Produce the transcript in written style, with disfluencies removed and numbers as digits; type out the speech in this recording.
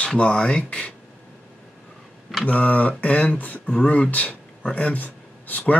Like the nth root or nth square.